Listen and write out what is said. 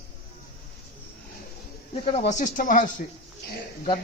ఇక్కడ వశిష్ఠ మహర్షి.